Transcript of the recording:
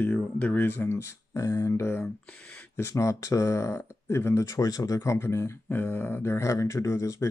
You the reasons, and it's not even the choice of the company. They're having to do this.